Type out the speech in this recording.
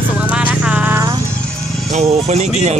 สุขมากๆนะคะ โอ้โหคนนี้กินอย่าง